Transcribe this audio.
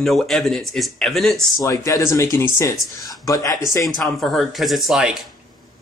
No evidence is evidence. Like, that doesn't make any sense. But at the same time for her, because it's like,